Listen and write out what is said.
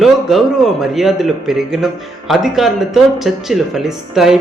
గౌరవ మర్యాదలు పెరిగిన. అధికారులతో చర్చలు ఫలిస్తాయి.